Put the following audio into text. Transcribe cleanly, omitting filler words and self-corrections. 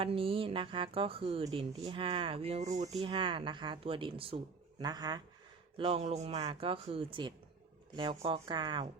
วันนี้นะคะก็คือเด่นที่ 5 วิ่งรูดที่ 5 นะคะ ตัวเด่นสุดนะคะ ลองลงมาก็คือ 7 แล้วก็ 9